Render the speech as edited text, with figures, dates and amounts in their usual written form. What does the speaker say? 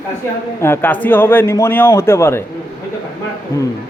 কাশি হবে। হ্যাঁ, কাশি হবে, নিউমোনিয়াও হতে পারে। হতে পারে, মারাত্মক। হুম।